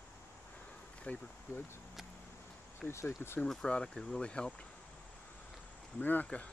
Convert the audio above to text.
Paper goods. So you say consumer product has really helped America.